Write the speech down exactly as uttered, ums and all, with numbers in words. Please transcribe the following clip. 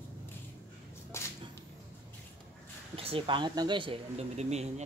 Kasi pangit na guys eh. Ang dumi-dumihin niya.